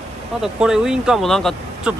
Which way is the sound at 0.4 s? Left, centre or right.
Centre.